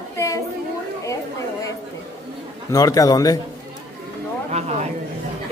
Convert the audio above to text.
Norte, sur, este, oeste. ¿Norte a dónde? Norte.